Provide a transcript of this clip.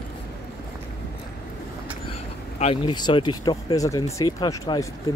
Eigentlich sollte ich doch besser den Zebrastreifen